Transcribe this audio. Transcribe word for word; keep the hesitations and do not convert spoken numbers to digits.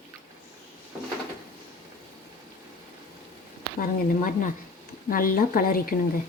பாருங்கள், இந்த மாதிரி நான் நல்லா கலரிக்கணுங்க.